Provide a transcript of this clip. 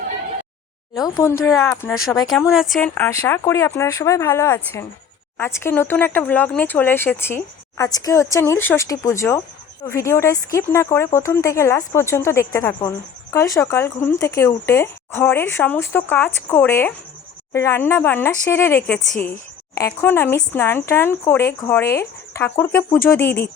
Hello বন্ধুরা, আপনারা সবাই কেমন আছেন? আশা করি আপনারা সবাই ভালো আছেন। আজকে নতুন একটা ভ্লগ নিয়ে চলে এসেছি। আজকে হচ্ছে নীল ষষ্ঠী পুজো। তো ভিডিওটা স্কিপ না করে প্রথম থেকে লাস্ট পর্যন্ত দেখতে থাকুন। সকাল সকাল ঘুম থেকে উঠে ঘরের সমস্ত কাজ করে রান্না বান্না সেরে রেখেছি। এখন আমি স্নান টান করে ঘরে ঠাকুরকে পুজো দিয়ে দিচ্ছি।